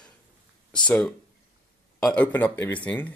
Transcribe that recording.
So I open up everything.